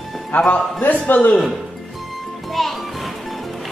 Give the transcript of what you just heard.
How about this balloon? Red.